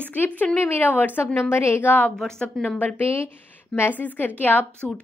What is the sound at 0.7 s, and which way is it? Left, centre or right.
Speech, left.